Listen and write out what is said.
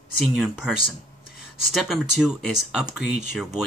seeing you in person. Step number 2 is upgrade your voice.